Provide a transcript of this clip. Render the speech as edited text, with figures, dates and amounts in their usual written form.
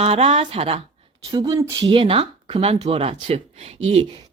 가라사라, 죽은 뒤에나 그만두어라. 즉, 이